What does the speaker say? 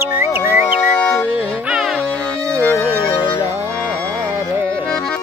(no speech)